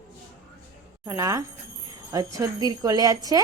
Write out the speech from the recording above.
না, ছদ্দির কোলে আছে।